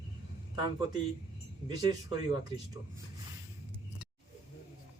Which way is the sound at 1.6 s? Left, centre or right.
Centre.